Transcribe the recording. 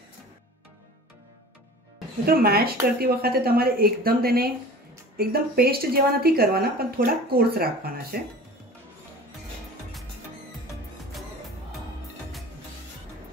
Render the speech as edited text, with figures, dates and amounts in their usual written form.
મિત્રો, મેશ કરતી વખતે તમારે એકદમ તેને એકદમ પેસ્ટ જેવા નથી કરવાના, પણ થોડા કોર્સ રાખવાના છે.